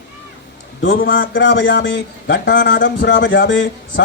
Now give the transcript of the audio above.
ధూపమాగ్రాపయామి ఘంటానాదం శ్రావయామి.